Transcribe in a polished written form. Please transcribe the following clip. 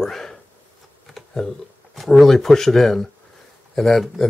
And really push it in, and